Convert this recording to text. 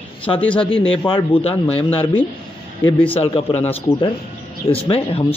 साथ ही साथ ही नेपाल, भूटान, म्यांमार भी ये 20 साल का पुराना स्कूटर इसमें हम।